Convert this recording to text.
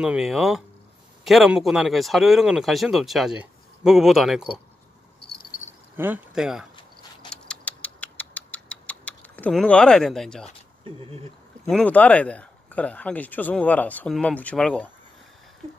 놈이에요. 계란 먹고 나니까 사료 이런 거는 관심도 없지 아직. 먹어보도 안 했고. 응? 땡아. 또 먹는 거 알아야 된다 이제. 먹는 것도 알아야 돼. 그래, 한 개씩 주워 먹어봐라. 손만 묵지 말고.